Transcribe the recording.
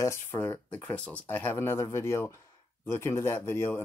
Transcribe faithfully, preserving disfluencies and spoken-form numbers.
Best for the crystals. I have another video. Look into that video.